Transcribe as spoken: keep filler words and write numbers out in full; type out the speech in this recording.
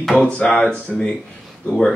Both sides to make the work.